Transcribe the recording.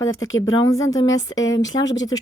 Wpada w takie brązy, natomiast myślałam, że będzie.